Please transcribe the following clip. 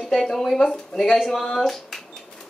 きたいと思います。お願いします。